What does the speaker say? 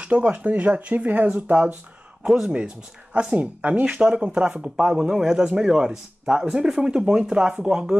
Estou gostando e já tive resultados com os mesmos. Assim, a minha história com tráfego pago não é das melhores, tá? Eu sempre fui muito bom em tráfego orgânico.